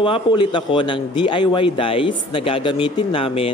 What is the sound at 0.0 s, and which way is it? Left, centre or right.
A man's voice, left.